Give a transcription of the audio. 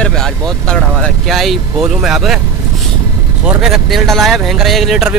आज बहुत तगड़ा वाला, क्या ही बोलूँ मैं। अब 100 रुपये का तेल डलाया, भयंकर 1 लीटर भी।